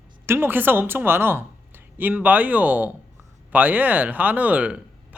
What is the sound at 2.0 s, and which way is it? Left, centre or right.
Speech, right.